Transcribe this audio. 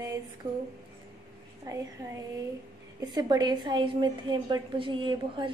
इसको। आय हाय, इससे बड़े साइज में थे बट मुझे ये बहुत।